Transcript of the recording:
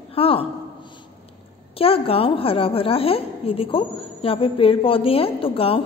हाँ। क्या गांव हरा भरा है? ये देखो यहाँ पे पेड़ पौधे हैं तो गांव।